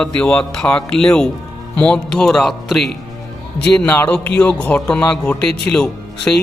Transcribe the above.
দেওয়া থাকলেও মধ্যরাত্রে যে নারকীয় ঘটনা ঘটেছিল সেই।